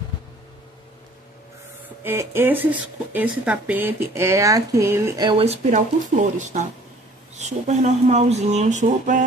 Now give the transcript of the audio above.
Esse tapete é aquele, é o espiral com flores, tá? Super normalzinho, super.